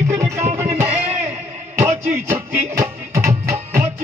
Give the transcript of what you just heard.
गावन में फौजी छुट्टी।